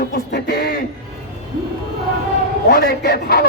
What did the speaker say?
উপস্থিতি, অনেকে ভালো।